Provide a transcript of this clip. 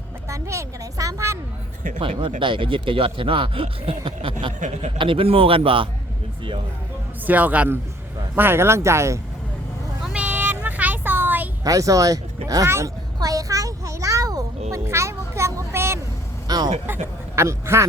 บัดตอนเพลนก็ได้ 3,000 ห่วย ว่าได้ก็ยึดก็ยอดแท้เนาะ อันนี้เป็นหมู่กันบ่ เป็นเสี่ยว เสี่ยวกัน มาให้กำลังใจ บ่แม่น มาขายซอย ขายซอย อ่ะ ข่อยขายให้ลาว โอ้ เพิ่นขายบ่เครื่องบ่เป็น เอ้า อันฮ้าน